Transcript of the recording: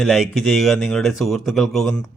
Like ചെയ്യുക, നിങ്ങളുടെ സുഹൃത്തുക്കൾക്കൊക്കെ.